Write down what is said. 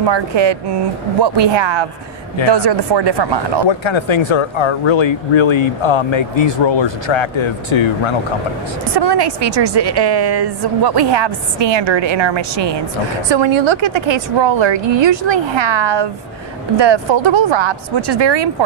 Market and what we have, those are the four different models. What kind of things are really, really make these rollers attractive to rental companies? Some of the nice features is what we have standard in our machines. Okay. So when you look at the Case roller, you usually have the foldable ROPS, which is very important.